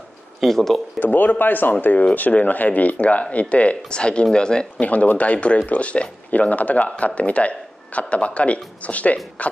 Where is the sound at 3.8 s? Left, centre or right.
Left.